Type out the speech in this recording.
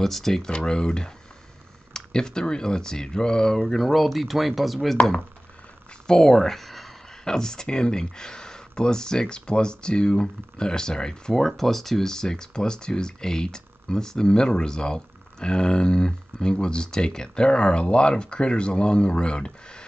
Let's take the road. If the, let's see, draw, we're going to roll d20 plus wisdom. 4. Outstanding. Plus 6, plus 2. Sorry, 4 plus 2 is 6, plus 2 is 8. That's the middle result. And I think we'll just take it. There are a lot of critters along the road.